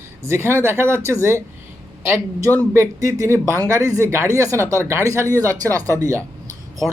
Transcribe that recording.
যেখানে দেখা যাচ্ছে যে একজন ব্যক্তি তিনি বাঙ্গারি যে গাড়ি আছে না, তার গাড়ি চালিয়ে যাচ্ছে রাস্তা দিয়া। হঠাৎ।